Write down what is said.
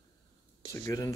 It's a good